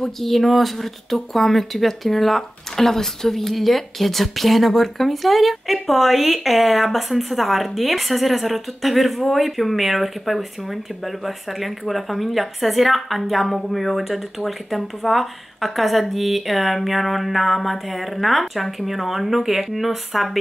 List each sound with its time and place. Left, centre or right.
0.0 s speech: centre